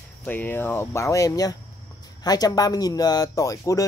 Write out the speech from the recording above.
Phải báo em nhá. 230.000 tỏi cô đơn.